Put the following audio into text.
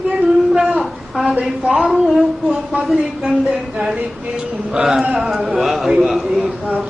அதை ஃபாரூக்கு பதிலை கண்டு களிக்கின்றார்.